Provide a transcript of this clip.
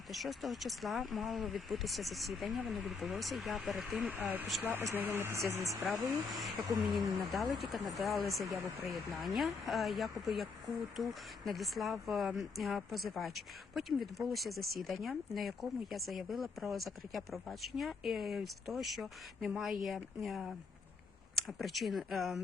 6 числа мало відбутися засідання, воно відбулося. Я перед тим пішла ознайомитися зі справою, яку мені не надали, тільки надали заяву приєднання, якоби яку ту надіслав позивач. Потім відбулося засідання, на якому я заявила про закриття провадження з того, що немає причин.